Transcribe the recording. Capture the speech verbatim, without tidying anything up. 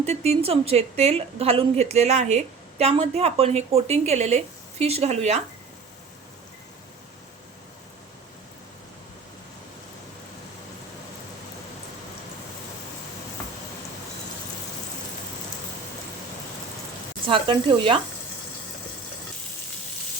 ते तीन चमचे तेल घालून घेतलेलं आहे. त्यामध्ये आपण हे कोटिंग केलेले फिश घालूया. झाकण ठेवूया.